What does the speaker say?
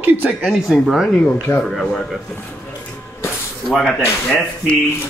You take anything, bro. I ain't even going to cap. I forgot where I got that. So I got that Guess tee.